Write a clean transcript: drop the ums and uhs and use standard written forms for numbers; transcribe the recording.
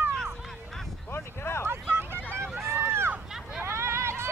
Barney, get out.